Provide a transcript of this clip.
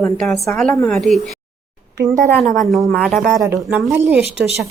ಅಂತ ಸಾಲ ಮಾಡಿ ಪಿಂಡದಾನವನ್ನು ಮಾಡಬಾರದು. ನಮ್ಮಲ್ಲಿ ಎಷ್ಟು ಶಕ್ತಿ.